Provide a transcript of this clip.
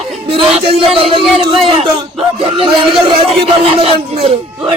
మీరు ఏం చేసినా పర్లేదు, మేము చూసుకుంటాం, మా వెనకాల రాజకీయ బలం ఉన్నది అంటున్నారు.